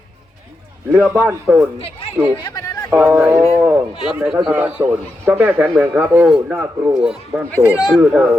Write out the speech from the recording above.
เรือบ้านโตนอยู่ อ๋อ ลำไหนครับอยู่บ้านโตน เจ้าแม่แสนเมืองครับ โอ้น่ากลัว บ้านโตน ชื่อน่า